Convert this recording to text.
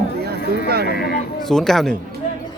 091 091